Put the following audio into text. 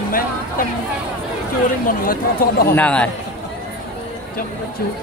មិនតែជួនេះមុនឡើយថតដល់ ហ្នឹងហើយ ចាំជួ។